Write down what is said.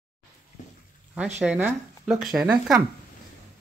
Hi, Shayna. Look, Shayna, come.